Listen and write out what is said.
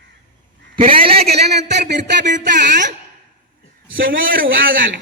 फिरायला गेल्यानंतर फिरता फिरता समोर वाघ आला.